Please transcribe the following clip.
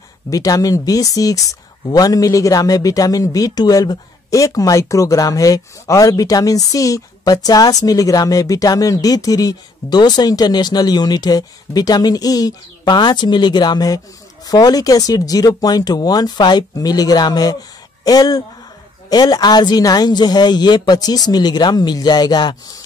Vitamin B6 1 milligram है, vitamin B12 1 microgram है और vitamin C 50 milligram है, vitamin D3 200 international unit है, vitamin E 5 milligram है, folic acid 0.15 milligram है, LRG9 जो है ये 25 मिलीग्राम मिल जाएगा।